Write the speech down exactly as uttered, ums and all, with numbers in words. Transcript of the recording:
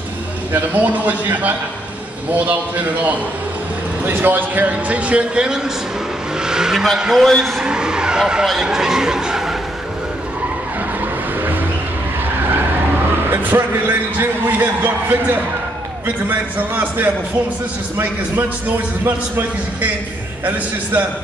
Now the more noise you make, the more they'll turn it on. These guys carry t-shirt cannons. You make noise, they'll fire your t-shirts. In front of me, ladies and gentlemen, we have got Victor. Victor, mate, it's the last day of performance. Let's just make as much noise, as much smoke as you can, and let's just uh,